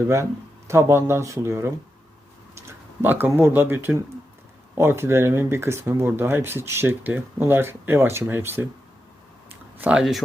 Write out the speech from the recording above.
Ben tabandan suluyorum. Bakın burada bütün orkidelerimin bir kısmı burada. Hepsi çiçekli. Bunlar ev açımı hepsi. Sadece şu